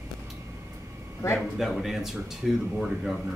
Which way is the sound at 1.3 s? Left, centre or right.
Centre.